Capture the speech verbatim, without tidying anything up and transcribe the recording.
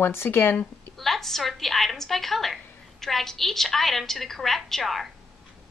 Once again. Let's sort the items by color. Drag each item to the correct jar.